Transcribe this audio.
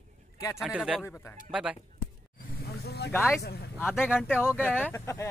क्या अच्छा नहीं लगा वो भी बताएं। Bye bye. Guys आधे घंटे हो गए हैं।